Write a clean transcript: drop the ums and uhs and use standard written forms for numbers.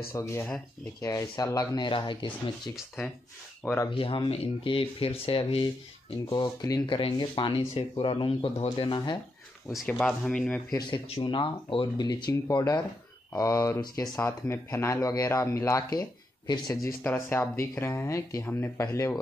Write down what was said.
हो गया है। देखिए ऐसा लग नहीं रहा है कि इसमें चिक्स थे। और अभी हम इनकी फिर से अभी इनको क्लीन करेंगे, पानी से पूरा रूम को धो देना है। उसके बाद हम इनमें फिर से चूना और ब्लीचिंग पाउडर और उसके साथ में फेनाइल वगैरह मिला के फिर से जिस तरह से आप देख रहे हैं कि हमने पहले।